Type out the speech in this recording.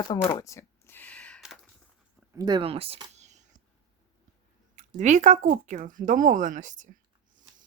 Році. Дивимось. Двійка кубків. Домовленості.